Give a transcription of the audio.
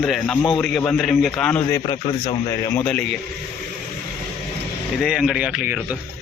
ಅಂದರೆ ನಮ್ಮ ಊರಿಗೆ ಬಂದರೆ ನಿಮಗೆ ಕಾಣುವುದೇ ಪ್ರಕೃತಿ ಸೌಂದರ್ಯ ಮೊದಲಿಗೆ. ಇದೇ ಅಂಗಡಿಗೆ ಹಾಕ್ಲಿಕ್ಕೆ ಇರೋದು.